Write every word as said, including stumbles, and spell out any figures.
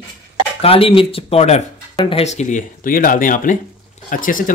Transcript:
काली मिर्च पाउडर है इसके लिए, तो ये डाल दें आपने अच्छे से।